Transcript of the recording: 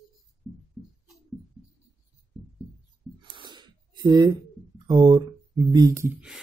ए और बी की।